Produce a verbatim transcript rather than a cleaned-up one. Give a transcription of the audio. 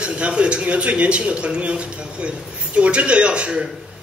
恳谈会的成员，最年轻的团中央恳谈会的。就我真的要是。